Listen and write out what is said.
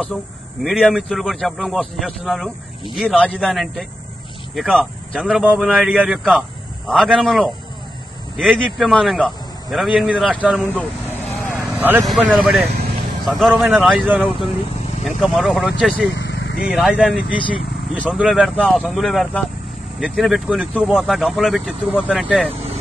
కోసం మీడియా మిత్రులు కూడా చెప్పడం కోసం చేస్తున్నాను. ఇది రాజధాని అంటే. ఇక చంద్రబాబు నాయుడు గారి యొక్క ఆగమనంలో దేదీప్యమానంగా 28 రాష్ట్రాల ముందు తలెత్తుకొని నిలబడే సగౌరవమైన రాజధాని అవుతుంది. ఇంకా మరొకడు వచ్చేసి ఈ రాజధానిని తీసి ఈ సందులో పెడతా, ఆ సందులో పెడతా, నెత్తిన పెట్టుకుని ఎత్తుకుపోతా, గంపలో పెట్టి ఎత్తుకుపోతానంటే.